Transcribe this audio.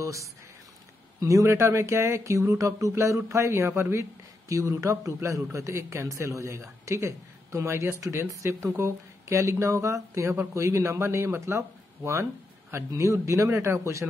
Numerator में क्या है, cube root of 2 plus root 5, यहाँ पर भी cube root of 2 plus root 5, तो एक कैंसिल हो जाएगा, ठीक है। तो my dear students, सिर्फ तुमको क्या लिखना होगा, तो यहाँ पर कोई भी नंबर नहीं है, मतलब 1, और new denominator position.